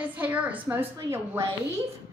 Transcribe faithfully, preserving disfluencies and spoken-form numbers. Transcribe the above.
His hair is mostly a wave.